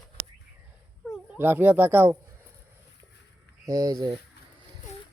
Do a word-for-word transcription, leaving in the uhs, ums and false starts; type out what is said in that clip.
রাফিয়া তাকাও, এই যে।